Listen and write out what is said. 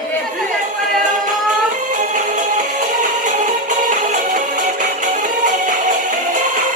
네, 분리할 거예요.